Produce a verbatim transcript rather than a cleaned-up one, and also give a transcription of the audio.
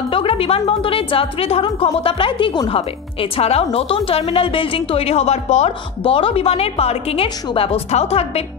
বাগডোগরা বিমানবন্দরের যাত্রী ধারণ ক্ষমতা প্রায় দ্বিগুণ হবে। এছাড়াও নতুন টার্মিনাল বিল্ডিং তৈরি হওয়ার পর বড় বিমানের পার্কিং এর সুব্যবস্থাও থাকবে।